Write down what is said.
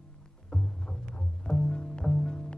(no speech)